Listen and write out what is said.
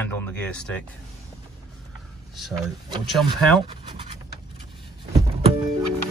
On the gear stick. So we'll jump out.